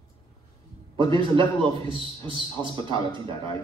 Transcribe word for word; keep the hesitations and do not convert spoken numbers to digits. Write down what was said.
But there's a level of his, his hospitality that I